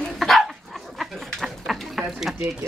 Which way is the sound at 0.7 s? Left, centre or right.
Centre.